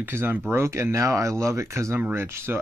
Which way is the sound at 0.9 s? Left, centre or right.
Right.